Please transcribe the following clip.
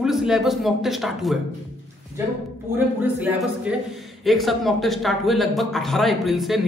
Full syllabus mock test start हुए, जब पूरे पूरे सिलेबस के एक साथ mock test start हुए लगभग 18 अप्रैल से।